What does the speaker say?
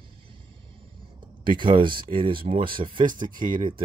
Because it is more sophisticated than